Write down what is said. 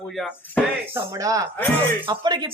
పూజ. తమ్ముడా, అప్పటికి.